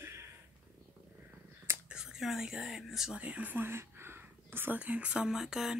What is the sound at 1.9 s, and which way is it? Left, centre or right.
Speech, centre.